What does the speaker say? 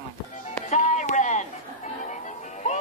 Tyrant!